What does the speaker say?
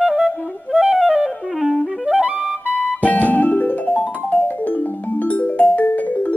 (no speech)